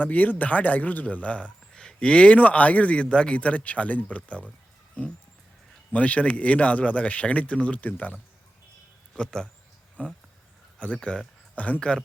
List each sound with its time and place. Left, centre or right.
0.0 s a man's voice: centre
5.9 s a man's voice: centre
9.1 s a man's voice: centre